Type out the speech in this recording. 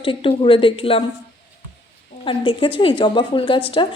একটু ঘুরে দেখলাম। আর দেখেছো এই জবা ফুল গাছটা?